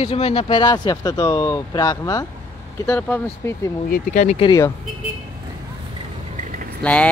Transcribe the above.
Ελπίζουμε να περάσει αυτό το πράγμα και τώρα πάμε σπίτι μου γιατί κάνει κρύο.